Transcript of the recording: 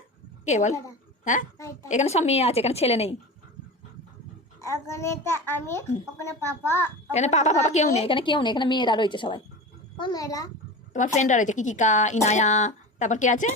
কে বল? হ্যাঁ, এখানে সব মেয়ে আছে, এখানে ছেলে নেই। ওখানে আমি, ওখানে পাপা। এখানে পাপা পাপা কেউ নেই, এখানে কেউ নেই, এখানে মেয়েরা রয়েছে সবাই। ও মেলা। তোমার ফ্রেন্ডরা রয়েছে, কিকিকা, ইনায়া, তারপর কে আছে?